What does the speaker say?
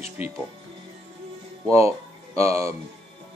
People. Well,